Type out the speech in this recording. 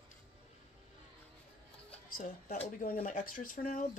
So that will be going in my extras for now.